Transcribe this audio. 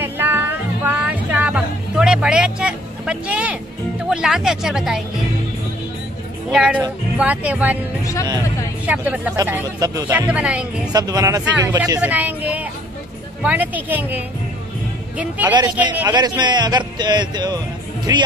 ला वा शा बा। थोड़े बड़े अच्छे बच्चे हैं तो वो ला से अक्षर बताएंगे, लड़ वा से वन, शब्द मतलब बताएंगे, शब्द बनाएंगे, शब्द बनाना सीखेंगे बच्चे शब्द बनाएंगे, वर्ण सीखेंगे, गिनती। अगर इसमें 3।